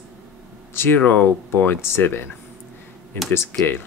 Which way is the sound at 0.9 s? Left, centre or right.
Left.